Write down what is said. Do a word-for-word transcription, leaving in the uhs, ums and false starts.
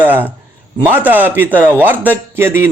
ಮಾತಾಪಿತರ ವಾರ್ಧಕ್ಯದಿ.